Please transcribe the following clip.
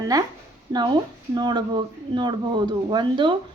ನಾವು ನೋಡಬಹುದು. ಒಂದು.